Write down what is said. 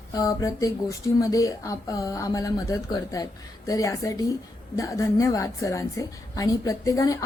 प्रत्येक गोष्टीमध्ये आम्हाला मदत करतायत, तर यासाठी धन्यवाद सरांचे आणि प्रत्येकाने.